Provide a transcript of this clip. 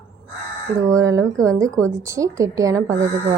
இது ஓரளவுக்கு வந்து கொதித்து கெட்டியான பதத்துக்கு.